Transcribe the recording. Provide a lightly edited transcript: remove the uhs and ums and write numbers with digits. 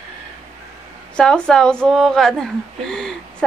Sawsaw, suka na.